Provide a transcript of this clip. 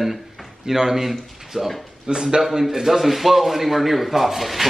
You know what I mean? So this is definitely, it doesn't flow anywhere near the top, but.